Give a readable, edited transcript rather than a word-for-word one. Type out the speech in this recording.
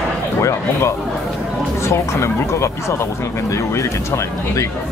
뭐야, 뭔가 서울 가면 물가가 비싸다고 생각했는데 이거 왜 이렇게 괜찮아 이거? 뭔데 이거?